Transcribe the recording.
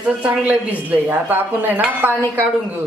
चांगलं भिजलंय. आता आपण आहे ना पाणी काढून घेऊ.